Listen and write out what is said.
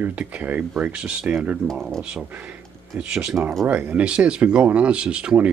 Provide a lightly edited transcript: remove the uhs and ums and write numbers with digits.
Decay breaks the standard model, so it's just not right. And they say it's been going on since 20.